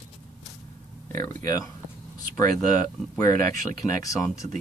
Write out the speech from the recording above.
There we go. Spray the where it actually connects onto the